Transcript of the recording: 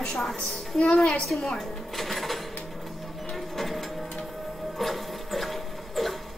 Shots. He only has two more.